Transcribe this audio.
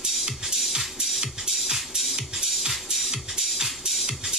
(no speech)